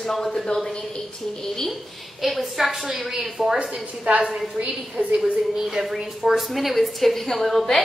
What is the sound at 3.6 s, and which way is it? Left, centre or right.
Speech, right.